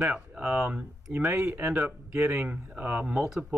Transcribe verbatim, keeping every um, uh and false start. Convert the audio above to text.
Now, um, you may end up getting uh, multiple.